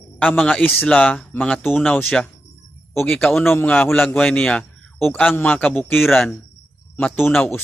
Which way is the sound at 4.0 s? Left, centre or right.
Centre.